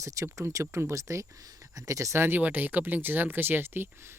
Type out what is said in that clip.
असं चिपटून चिपटून बसतंय. आणि त्याच्या सांधी वाटा, ही कपलिंगची सांध कशी असती.